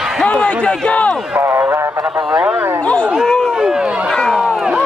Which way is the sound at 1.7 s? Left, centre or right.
Right.